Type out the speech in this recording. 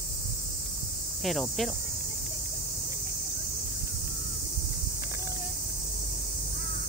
ペロペロ。